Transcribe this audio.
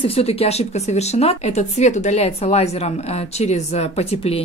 Если все-таки ошибка совершена, этот цвет удаляется лазером через потепление.